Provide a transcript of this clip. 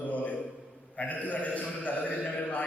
പോലെ കഴുത്ത് തടിച്ചവരും തലതിരിഞ്ഞവരുമായ.